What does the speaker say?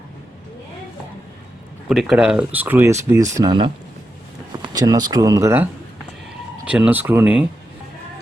ఇప్పుడు ఇక్కడ స్క్రూ వేసి బిగిస్తున్నాను. చిన్న స్క్రూ ఉంది కదా, చిన్న స్క్రూని.